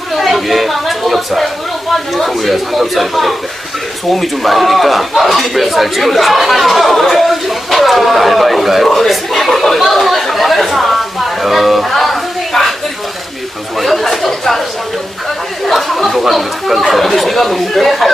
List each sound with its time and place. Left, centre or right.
0.1 s speech: centre
13.7 s speech: centre
15.6 s speech: centre